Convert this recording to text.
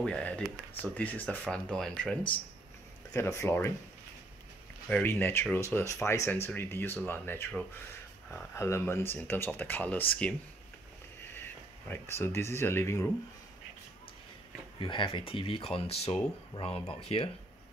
We are at it. So this is the front door entrance. Look at the flooring. Very natural. So there's five sensory, they use a lot of natural elements in terms of the color scheme. Right, so this is your living room. You have a TV console round about here.